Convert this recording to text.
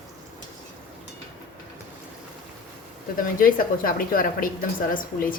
તો તમે જોઈ શકો છો, આપણી ચોરાફળી એકદમ સરસ ફૂલે છે.